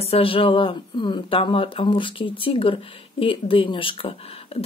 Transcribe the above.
Сажала томат амурский тигр и дынюшка.